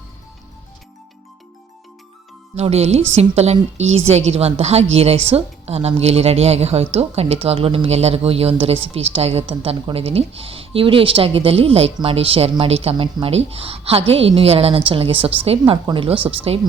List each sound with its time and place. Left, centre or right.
2.6 s a woman's voice: right